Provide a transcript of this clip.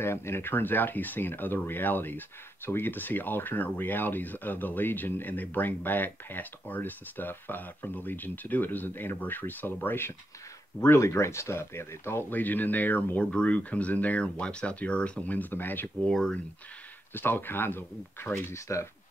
And it turns out he's seeing other realities. So we get to see alternate realities of the Legion, and they bring back past artists and stuff from the Legion to do it. It was an anniversary celebration. Really great stuff. They have the adult Legion in there. Mordru comes in there and wipes out the Earth and wins the Magic War, and just all kinds of crazy stuff.